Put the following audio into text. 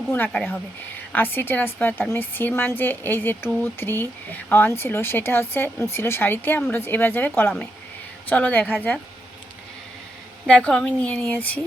গুণ আকারে হবে। আর সি ট্রান্সফার, তার মানে সির মান যে এই যে 2 3 1 ছিল, সেটা হচ্ছে ছিল সারিতে, আমরা এবার যাবে কলামে। চলো দেখা যাক। দেখো, আমি নিয়ে নিয়েছি।